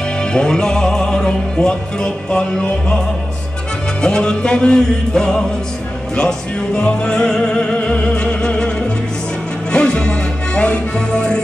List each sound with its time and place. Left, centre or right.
0.2 s music: centre
4.0 s music: centre